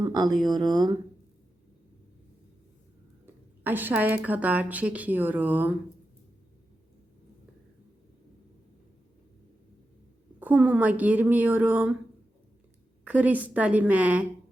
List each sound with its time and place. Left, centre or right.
0.0 s a sound: centre
0.4 s speech: centre
3.2 s speech: centre
10.4 s speech: centre
13.1 s a woman's voice: centre